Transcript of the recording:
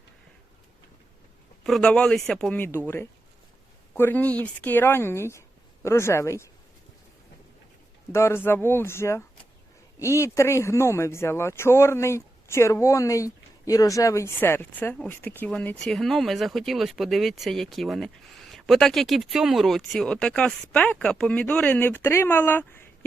Продавалися помідори. Корніївський ранній, рожевий. Дар Заволжя. І три гноми взяла. Чорний, червоний і рожевий серце. Ось такі вони, ці гноми. Захотілося подивитися, які вони. Бо так як і в цьому році, отака спека помідори не втримала.